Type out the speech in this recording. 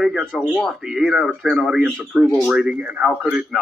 Gets a lofty 8 out of 10 audience approval rating, and how could it not?